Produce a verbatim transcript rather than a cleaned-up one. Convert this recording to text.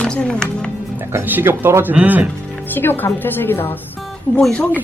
냄새는 안 나는. 약간 식욕 떨어지는 음. 색. 식욕 감퇴색이 나왔어. 뭐 이상한 게.